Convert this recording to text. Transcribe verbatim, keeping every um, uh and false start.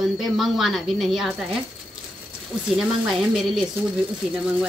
पे मंगवाना भी नहीं आता है, उसी ने मंगवाए हैं मेरे लिए सूट भी, उसी ने मंगवाए।